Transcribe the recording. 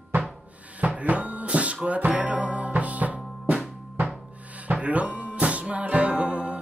Los cuatreros, los malevos.